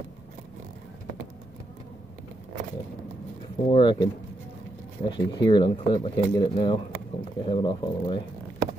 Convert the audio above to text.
Okay. Before I could actually hear it unclip, I can't get it now. I don't think I have it off all the way.